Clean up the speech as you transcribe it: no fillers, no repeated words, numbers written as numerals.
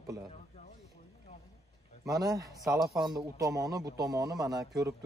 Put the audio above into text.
Yopiladi. Mana salafanni u tomoni, bu tomoni mana ko'rib.